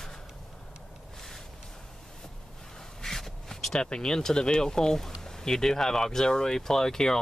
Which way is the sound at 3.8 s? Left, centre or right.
Left.